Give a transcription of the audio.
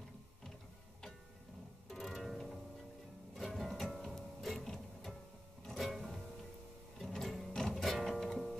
(no speech)